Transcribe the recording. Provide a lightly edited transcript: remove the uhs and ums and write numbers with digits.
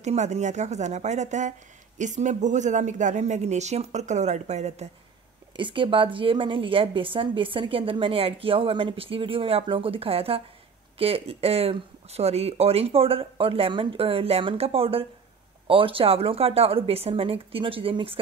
मादनियात का ख़जाना पाया जाता है। इसमें बहुत ज़्यादा मिकदार में मैग्नीशियम और क्लोराइड पाया जाता है। इसके बाद ये मैंने लिया है बेसन। बेसन के अंदर मैंने ऐड किया हुआ है, मैंने पिछली वीडियो में आप लोगों को दिखाया था कि ऑरेंज पाउडर और लेमन का पाउडर और चावलों का आटा और बेसन, मैंने तीनों चीज़ें मिक्स।